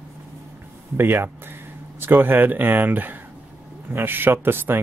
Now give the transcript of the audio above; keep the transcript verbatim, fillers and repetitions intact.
But yeah, let's go ahead and I'm gonna shut this thing.